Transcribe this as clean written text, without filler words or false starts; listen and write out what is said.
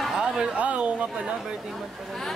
Oo nga pala, birthday month pala.